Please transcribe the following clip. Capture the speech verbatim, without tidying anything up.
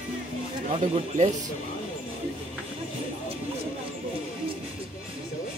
Not a good place.